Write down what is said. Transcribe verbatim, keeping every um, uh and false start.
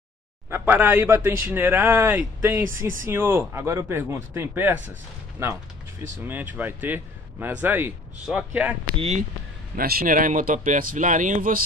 Na Paraíba tem Shineray? Tem sim, senhor. Agora eu pergunto, tem peças? Não, dificilmente vai ter, mas aí, só que aqui na Shineray Motopeças Vilarinho você